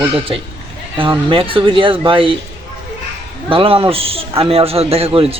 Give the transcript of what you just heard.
বলতে চাই। এখন ম্যাক্স রিয়াজ ভাই ভালো মানুষ, আমি ওর সাথে দেখা করেছি।